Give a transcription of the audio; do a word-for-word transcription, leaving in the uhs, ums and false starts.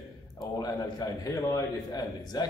or an alkyl halide if L exactly.